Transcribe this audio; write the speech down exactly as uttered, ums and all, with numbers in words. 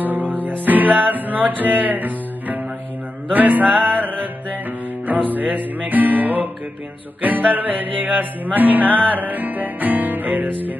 Los días y las noches imaginando besarte. No sé si me equivoque, pienso que tal vez llegas a imaginarte. Eres quien